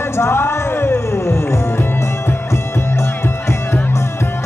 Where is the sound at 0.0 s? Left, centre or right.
Left.